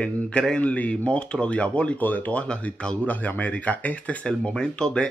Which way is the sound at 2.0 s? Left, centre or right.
Left.